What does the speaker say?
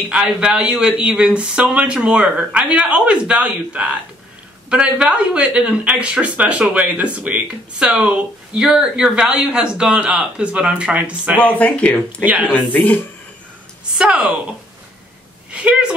I value it even so much more. I mean, I always valued that, but I value it in an extra special way this week. So your value has gone up is what I'm trying to say. Well, thank you. Thank you, Lindsay. So here's